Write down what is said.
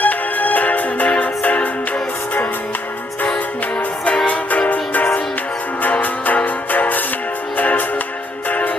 When the awesome distance makes everything seem small, and the fearful.